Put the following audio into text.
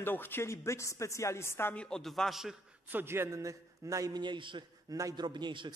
Będą chcieli być specjalistami od waszych codziennych, najmniejszych, najdrobniejszych.